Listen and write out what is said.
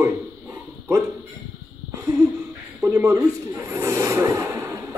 Kot? Panie Maruski.